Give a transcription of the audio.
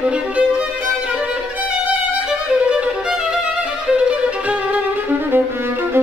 (no speech)